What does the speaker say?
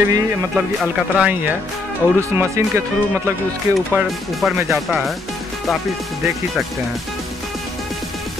भी मतलब कि अलकतरा ही है और उस मशीन के थ्रू मतलब कि उसके ऊपर ऊपर में जाता है, तो आप इस देख ही सकते हैं।